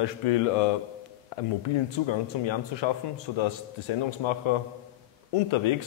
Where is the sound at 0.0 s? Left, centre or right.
Left.